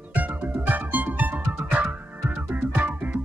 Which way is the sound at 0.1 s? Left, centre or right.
Right.